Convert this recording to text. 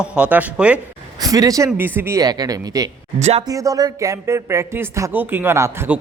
হতাশ হয়ে ফিরেছেন বিসিবি একাডেমিতে। জাতীয় দলের ক্যাম্পের প্র্যাকটিস থাকুক কিংবা না থাকুক,